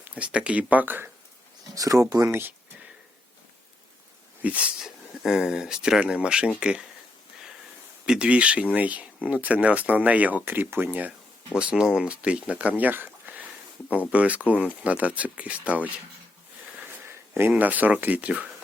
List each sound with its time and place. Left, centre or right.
0.2 s speech: centre
1.7 s speech: right
4.4 s speech: centre
8.0 s speech: centre
17.5 s speech: centre